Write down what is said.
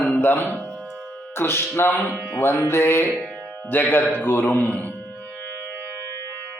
கிருஷ்ணம் வந்தே ஜகத்குரும்.